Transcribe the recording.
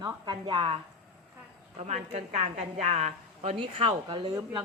เนาะกันยา ประมาณกลางๆกันยา ตอนนี้เข่าก็เริ่ม